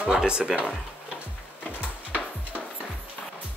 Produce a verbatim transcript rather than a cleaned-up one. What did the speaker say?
我这四边玩。